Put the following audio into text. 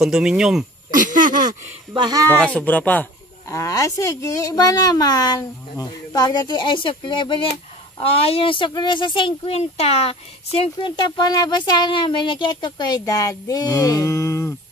Condominium. Bahay. Baka sobra pa. Ah, sige. Iba naman. Pagdating ay sukli, bali, yung sukli sa 50. 50 pa nabasa namin, nagkito kay daddy.